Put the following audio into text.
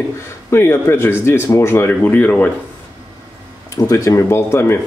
Ну и опять же здесь можно регулировать вот этими болтами.